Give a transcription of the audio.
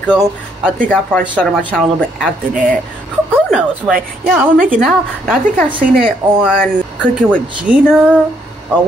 them. I think I probably started my channel a little bit after that. Who knows? But yeah, I'm gonna make it now. I think I seen it on Cooking with Gina or